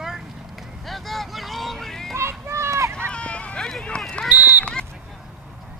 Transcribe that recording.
Hands up! There you go, Jamie!